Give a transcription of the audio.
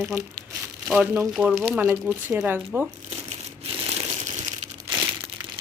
এখন অর্ণম করব, মানে গুছিয়ে রাখবো।